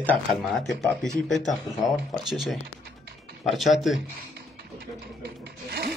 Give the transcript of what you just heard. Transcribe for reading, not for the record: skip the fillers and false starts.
Peta, calmate, papi, sí, peta, por favor, párchese. Párchate.